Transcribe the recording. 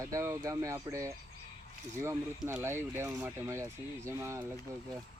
ભાદાવાવ ગામે આપણે જીવામૃતના live demo માટે મળ્યા છીએ, જેમાં લગભગ